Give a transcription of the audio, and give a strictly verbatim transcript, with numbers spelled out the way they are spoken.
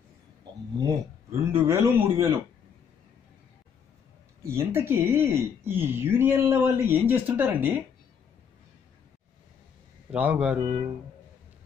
అమ్మో, రెండు వేలు మూడు వేలు. ఇంతకీ ఈ యూనియన్ల వాళ్ళు ఏం చేస్తుంటారండి? రావు గారు.